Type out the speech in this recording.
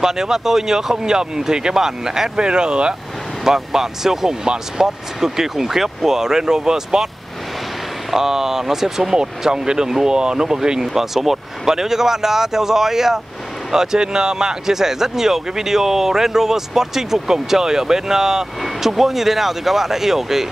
Và nếu mà tôi nhớ không nhầm thì cái bản SVR á, và bản siêu khủng, bản Sport cực kỳ khủng khiếp của Range Rover Sport, nó xếp số 1 trong cái đường đua Nürburgring và số 1. Và nếu như các bạn đã theo dõi trên mạng chia sẻ rất nhiều cái video Range Rover Sport chinh phục cổng trời ở bên Trung Quốc như thế nào thì các bạn đã hiểu cái